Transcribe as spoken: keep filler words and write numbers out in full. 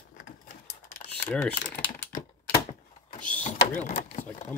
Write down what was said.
Seriously. Really? It's like